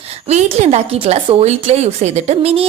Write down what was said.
വീട്ടിലുണ്ടാക്കിയിട്ടുള്ള soil clay use ചെയ്തിട്ട് mini.